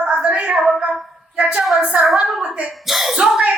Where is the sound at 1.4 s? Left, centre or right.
Right.